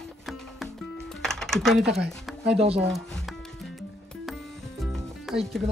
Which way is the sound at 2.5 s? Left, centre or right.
Right.